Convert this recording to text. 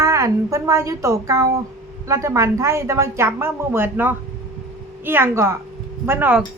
อันเพิ่นว่าอยู่โตเก่ารัฐบาลไทยแต่ว่าจับมาบ่เบิดเนาะ อีหยังก็เพิ่นออก